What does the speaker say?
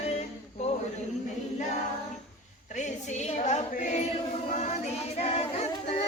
പോരുന്നില്ല. തൃശിവ പെരുമതിലകത്ത്.